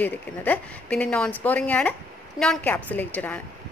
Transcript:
ഇരിക്കുന്നത്. പിന്നെ non sporing ആണ്, നോൺ ക്യാപ്സുലേറ്റഡ് ആണ്.